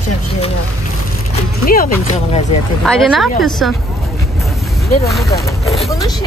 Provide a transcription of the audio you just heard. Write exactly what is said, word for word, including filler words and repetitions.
Niye alayım canım eziyet edeyim? Hadi ne yapıyorsun? Ver onu da. Bunu şey.